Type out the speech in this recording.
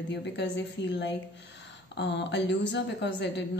You because they feel like a loser because they did